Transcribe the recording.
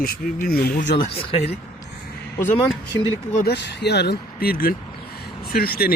Bilmiyorum, kurcalarız gayri. O zaman şimdilik bu kadar. Yarın bir gün sürüş deneyi.